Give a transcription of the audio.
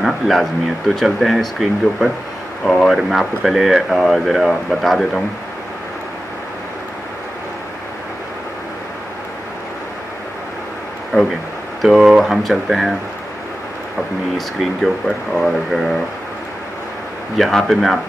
लाजमी है। तो चलते हैं स्क्रीन के ऊपर और मैं आपको पहले ज़रा बता देता हूँ। ओके, तो हम चलते हैं अपनी स्क्रीन के ऊपर और यहाँ पे मैं आपको